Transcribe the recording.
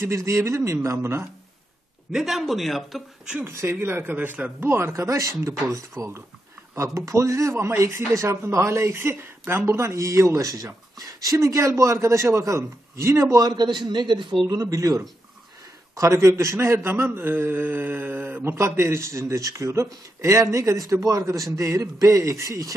1 diyebilir miyim ben buna? Neden bunu yaptım? Çünkü sevgili arkadaşlar bu arkadaş şimdi pozitif oldu. Bak bu pozitif ama eksiyle çarptığımda hala eksi. Ben buradan i'ye ulaşacağım. Şimdi gel bu arkadaşa bakalım. Yine bu arkadaşın negatif olduğunu biliyorum. Karekök dışına her zaman mutlak değer içinde çıkıyordu. Eğer negatifte bu arkadaşın değeri b eksi 2.